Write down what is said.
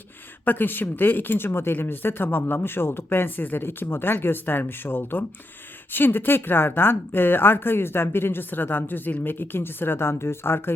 Bakın şimdi ikinci modelimizde tamamlamış olduk. Ben sizlere iki model göstermiş oldum. Şimdi tekrardan arka yüzden birinci sıradan düz ilmek, ikinci sıradan düz, arka